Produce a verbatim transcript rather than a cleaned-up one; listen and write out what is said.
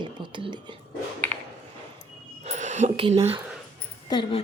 వెళ్ళిపోతుంది, ఓకేనా? తర్వాత.